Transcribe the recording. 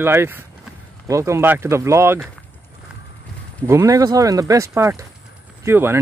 Life, welcome back to the vlog. घुम्नेको सबैभन्दा best part के हो भने।